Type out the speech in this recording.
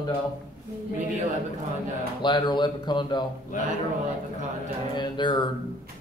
Medial epicondyle. Lateral epicondyle. Lateral epicondyle. And there are